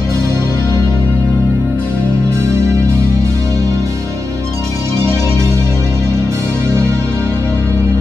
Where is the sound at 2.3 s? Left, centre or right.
Right.